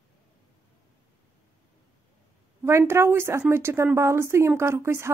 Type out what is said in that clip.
وۄنۍ ترٛاوو أسۍ اَتھ منٛز چِکن بالٕز تہٕ یِم کَرہوکھ أسۍ۔